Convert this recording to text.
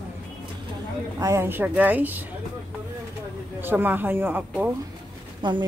Ayan siya, guys. Samahan nyo ako.